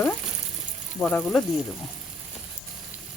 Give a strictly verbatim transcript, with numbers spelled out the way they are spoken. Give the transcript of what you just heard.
বড়াগুলো দিয়ে দেবো।